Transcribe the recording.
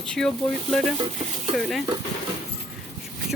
Geçiyor boyutları. Şöyle. Şu küçük.